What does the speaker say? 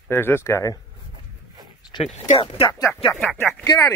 There's this guy. Get out of